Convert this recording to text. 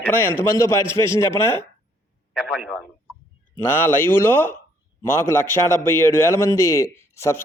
చెప్పనా ఎంతమందో పార్టిసిపేషన్ చెప్పనా? చెప్పండి స్వామి. నా లైవ్లో మాకు 1,77,000 మంది.